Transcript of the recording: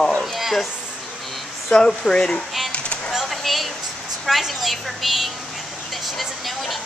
Yes. Just so pretty. And well behaved, surprisingly, for being that she doesn't know anything.